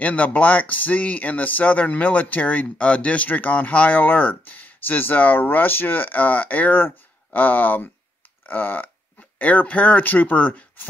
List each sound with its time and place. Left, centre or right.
0.0 s speech: left